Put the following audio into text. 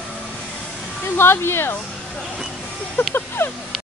They love you.